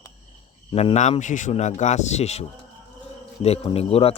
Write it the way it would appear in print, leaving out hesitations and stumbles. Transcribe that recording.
না নাম শিশু না গাছ শিশু। দেখুন, এই গোড়া।